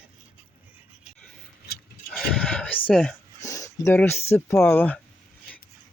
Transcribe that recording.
Все, дорозсипала.